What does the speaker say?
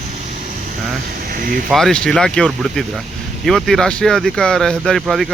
ಈ ಫಾರೆಸ್ಟ್ ಇಲಾಖೆಯವ್ರು ಬಿಡ್ತಿದ್ರ? ಇವತ್ತು ಈ ರಾಷ್ಟ್ರೀಯ ಹೆದ್ದಾರಿ ಪ್ರಾಧಿಕಾರ.